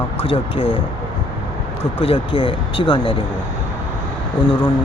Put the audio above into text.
그저께 그끄저께 비가 내리고 오늘은.